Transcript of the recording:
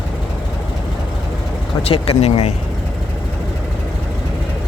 เขาเช็คกันยังไง